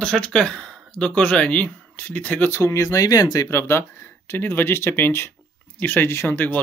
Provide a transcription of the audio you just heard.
Troszeczkę do korzeni, czyli tego, co u mnie jest najwięcej, prawda? Czyli 25,6 V.